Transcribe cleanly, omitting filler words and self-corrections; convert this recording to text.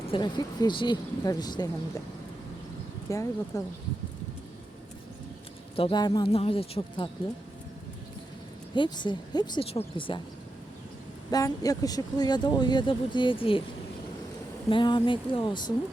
Trafik feci karıştı hem de. Gel bakalım. Dobermanlar da çok tatlı. Hepsi, hepsi çok güzel. Ben yakışıklı ya da o ya da bu diye değil. Merhametli olsun.